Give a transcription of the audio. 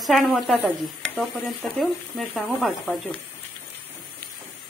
साण वता ताजी, तो पर्यंत त्यो मिरसांगो भाजपाच्यो.